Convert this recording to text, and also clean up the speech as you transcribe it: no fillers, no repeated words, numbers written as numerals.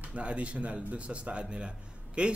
Na additional dun sa STAAD nila. Okay,